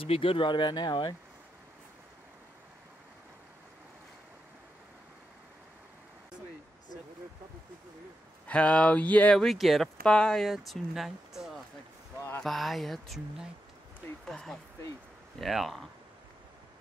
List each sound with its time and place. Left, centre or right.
0.4 s speech: left
8.5 s speech: centre
9.4 s speech: centre
12.2 s a sound: left
12.4 s speech: centre
14.2 s speech: centre